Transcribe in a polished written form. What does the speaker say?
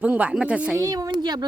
เพิ่งหวานมาแต่ใส่ นี่มันเหยียบ